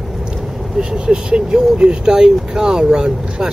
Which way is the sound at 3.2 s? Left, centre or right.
Centre.